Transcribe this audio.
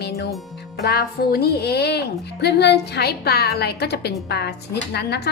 มนูปลาฟูนี่เอง เพื่อนๆใช้ปลาอะไรก็จะเป็นปลาชนิดนั้นนะคะ